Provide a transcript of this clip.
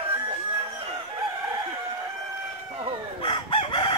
(no speech)